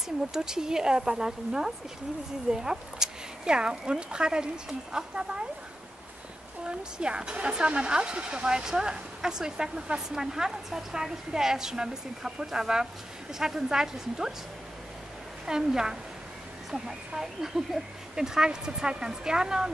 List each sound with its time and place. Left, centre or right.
0.3 s speech: centre
6.6 s speech: centre
15.4 s speech: centre